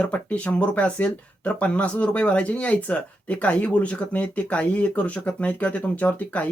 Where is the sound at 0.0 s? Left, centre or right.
Left.